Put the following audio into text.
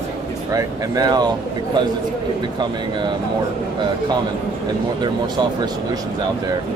Right? And now, because it's becoming more common and there are more software solutions out there,